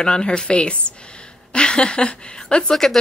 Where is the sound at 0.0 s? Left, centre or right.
Left.